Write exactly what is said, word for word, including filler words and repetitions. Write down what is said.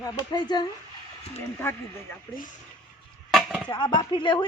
આ બફાઈ જાય, એને ઢાંકી દઈએ આપણે. પછી આ બાફી લેવું.